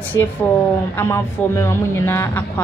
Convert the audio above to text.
Atiefoɔ, amanfoɔ, mmarima mo nyinaa akɔ.